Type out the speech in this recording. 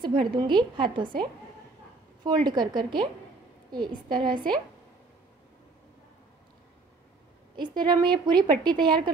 भर दूंगी हाथों से फोल्ड कर करके, ये इस तरह से। इस तरह मैं ये पूरी पट्टी तैयार कर।